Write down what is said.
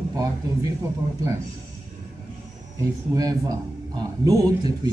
Part of virtual power plant. If we have a load that we